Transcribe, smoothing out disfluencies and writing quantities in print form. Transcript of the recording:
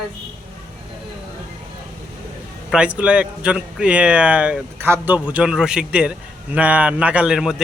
প্রাইসগুলো একজন খাদ্য ভোজন রসিকদের নাগালের মধ্যে।